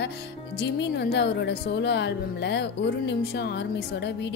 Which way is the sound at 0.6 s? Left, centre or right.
Left.